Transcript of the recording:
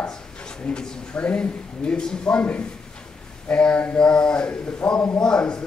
They needed some training, they needed some funding. And the problem was